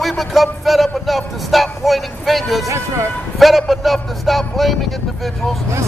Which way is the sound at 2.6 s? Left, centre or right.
Right.